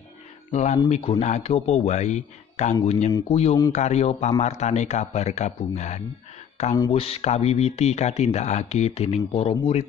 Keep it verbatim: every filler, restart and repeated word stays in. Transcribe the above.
Lan migunakake apa wae kanggo nyengkuyung karya pamartane kabar kabungahan kang wis kawiwiti katindakake dening para murid.